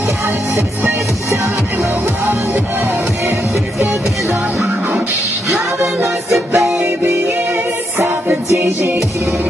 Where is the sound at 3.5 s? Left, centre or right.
Right.